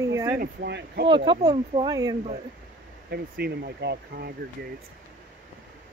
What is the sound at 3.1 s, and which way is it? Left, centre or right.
Speech, right.